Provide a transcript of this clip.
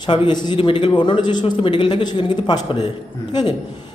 স্বাভাবিক SSC medical বা অন্যান্য যে সমস্ত মেডিকেল থাকে সেখানে কিন্তু পাস করা যায়, ঠিক আছে।